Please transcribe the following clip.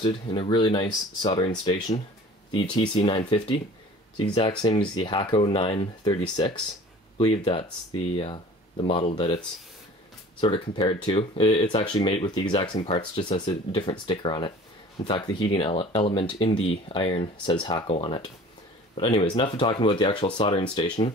In a really nice soldering station, the TC950. It's the exact same as the Hakko 936. I believe that's the model that it's sort of compared to. It's actually made with the exact same parts, just has a different sticker on it. In fact, the heating element in the iron says Hakko on it. But anyways, enough of talking about the actual soldering station.